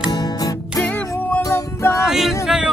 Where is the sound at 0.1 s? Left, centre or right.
Left.